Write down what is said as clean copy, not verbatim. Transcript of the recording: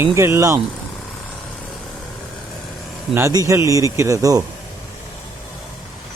எங்கெல்லாம் நதிகள் இருக்கிறதோ.